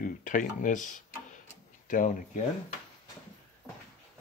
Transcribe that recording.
To tighten this down again.